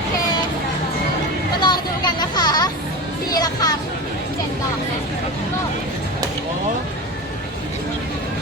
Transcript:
โอเค มาลองดูกันนะคะ ปีละครั้ง7ดอกนะก็